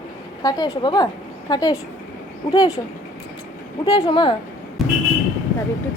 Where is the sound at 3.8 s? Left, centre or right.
Centre.